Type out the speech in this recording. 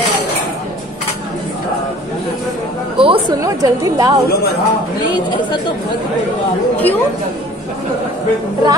ओ सुनो, जल्दी लाओ। प्लीज ऐसा तो मत बोलो आप। क्यों?